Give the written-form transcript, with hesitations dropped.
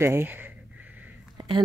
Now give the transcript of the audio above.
Day. And